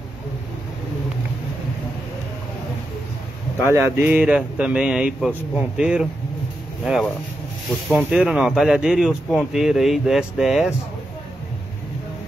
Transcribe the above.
Talhadeira também aí para os ponteiros, né? Os ponteiros não, talhadeira e os ponteiros aí do SDS.